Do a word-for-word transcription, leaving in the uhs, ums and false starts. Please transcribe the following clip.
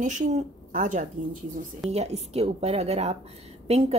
Finishing आ जाती है इन चीज़ों से। या इसके ऊपर अगर आप पिंक।